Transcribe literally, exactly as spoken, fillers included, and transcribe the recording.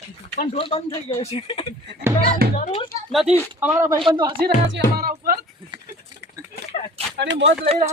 પણ ઢોલ બંધ થઈ ગયો છે, જરૂર નથી. અમારા ભાઈબંધો હસી રહ્યા છે અમારા ઉપર અને મોજ લઈ રહ્યા.